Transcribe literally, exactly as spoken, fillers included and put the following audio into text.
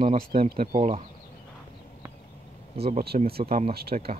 Na następne pola. Zobaczymy, co tam nas czeka.